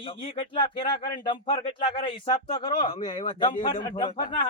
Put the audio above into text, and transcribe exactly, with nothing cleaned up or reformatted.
ઈ કેટલા ફેરા કરે ને ડમ્ફર કેટલા કરે, હિસાબ તો કરો. અમે આવ્યા તે ડમ્ફર ડમ્ફર ના.